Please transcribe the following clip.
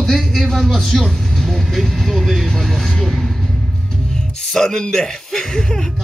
De evaluación. Momento de evaluación. Sudden death.